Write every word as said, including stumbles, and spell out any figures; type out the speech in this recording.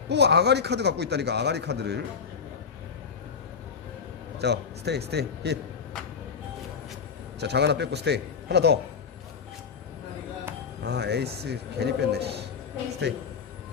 또 아가리 카드 갖고 있다니까, 아가리 카드를. 자, stay, stay, hit. 자, 장 하나 뺐고 stay. 하나 더. 아, 에이스 괜히 뺐네, 씨. Stay.